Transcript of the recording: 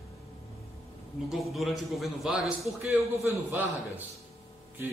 Durante o governo Vargas, porque o governo Vargas, que